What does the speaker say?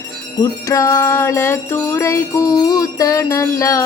குற்றால துறை கூத்த.